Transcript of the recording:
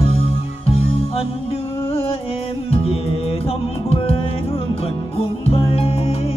Anh đưa em về thăm quê hương mình quận bay.